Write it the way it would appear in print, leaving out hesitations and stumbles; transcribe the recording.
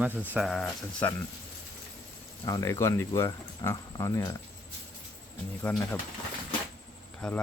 มาสั้นๆ สั้นๆ เอาไหนก่อนดีกว่า เอาเนี่ย อันนี้ก่อนนะครับ คา